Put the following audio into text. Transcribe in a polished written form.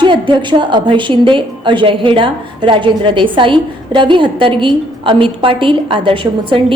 अध्यक्ष अभय शिंदे, अजय हेडा, राजेंद्र देसाई, रवी हत्तरगी, अमित पाटील, आदर्श मुचंडी.